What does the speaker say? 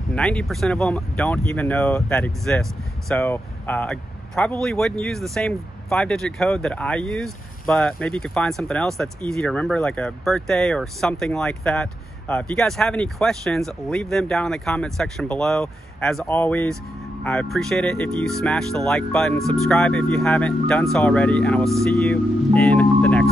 90% of them don't even know that exists. So I probably wouldn't use the same 5-digit code that I used, but maybe you could find something else that's easy to remember, like a birthday or something like that. If you guys have any questions, leave them down in the comment section below. As always, I appreciate it if you smash the like button, subscribe if you haven't done so already, and I will see you in the next